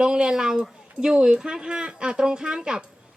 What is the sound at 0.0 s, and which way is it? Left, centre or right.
Speech, centre.